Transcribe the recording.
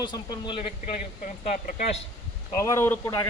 ಸಂಪನ್ಮೂಲ ವ್ಯಕ್ತಿಗಳಾಗಿರ್ತಕ್ಕಂಥ ಪ್ರಕಾಶ್ ತಳವಾರ್ ಅವರು ಕೂಡ.